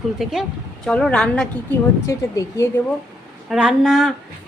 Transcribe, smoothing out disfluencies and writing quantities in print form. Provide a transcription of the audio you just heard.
School থেকে। চলো রান্না কি কি হচ্ছে এটা দেখিয়ে দেবো। রান্না।